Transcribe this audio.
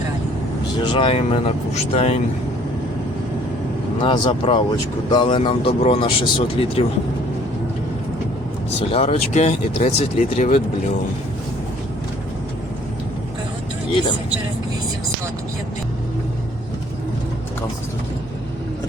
З'їжджаємо на Куфштейн на заправочку. Дали нам добро на 600 літрів солярочки і 30 літрів AdBlue. Їдемо. Через 850 Така у нас тут.